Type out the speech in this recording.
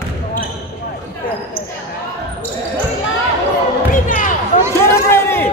Get it ready!